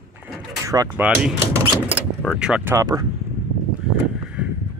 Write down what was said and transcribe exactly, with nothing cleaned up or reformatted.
Truck body or truck topper.